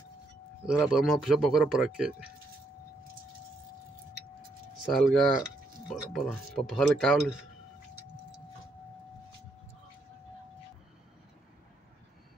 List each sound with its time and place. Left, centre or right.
0.7 s speech: centre
4.9 s speech: centre